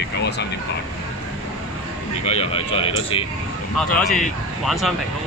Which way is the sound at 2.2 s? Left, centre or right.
Centre.